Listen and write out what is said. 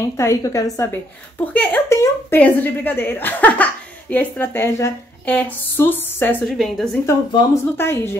Comenta aí que eu quero saber. Porque eu tenho um peso de brigadeiro. E a estratégia é sucesso de vendas. Então vamos lutar aí, gente.